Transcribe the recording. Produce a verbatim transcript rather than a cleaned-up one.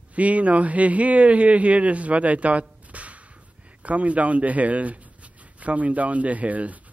See, you know, here, here, here, this is what I thought. Coming down the hill, coming down the hill.